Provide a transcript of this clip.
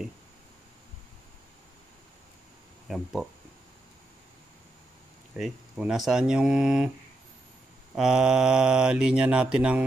Yan po. Okay. Kung nasaan yung linya natin ng